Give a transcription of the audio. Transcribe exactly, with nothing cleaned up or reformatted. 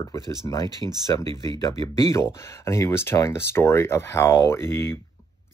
With his nineteen seventy V W Beetle, and he was telling the story of how he